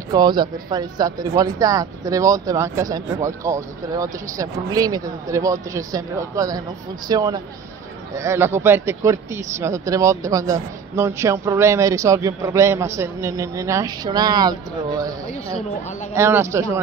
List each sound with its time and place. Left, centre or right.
0.1 s speech: centre